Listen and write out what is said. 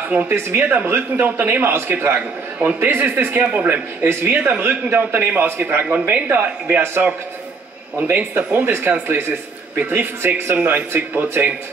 Und das wird am Rücken der Unternehmer ausgetragen. Und das ist das Kernproblem. Es wird am Rücken der Unternehmer ausgetragen. Und wenn da wer sagt, und wenn es der Bundeskanzler ist, es betrifft 96%